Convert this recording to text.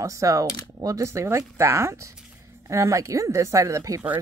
So we'll just leave it like that. And I'm like, even this side of the paper